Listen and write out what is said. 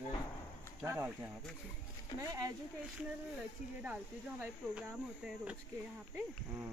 क्या डालते हैं यहाँ पे? मैं एजुकेशनल चीज़ें डालती हूँ जो हमारे प्रोग्राम होते हैं रोज़ के यहाँ पे।